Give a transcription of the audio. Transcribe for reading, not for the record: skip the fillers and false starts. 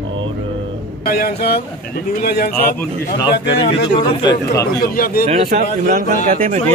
और आप उनकी शनाख्त करेंगे तो उनका एहतसाब ही होगा। राणा साहब, इमरान खान कहते हैं मैं।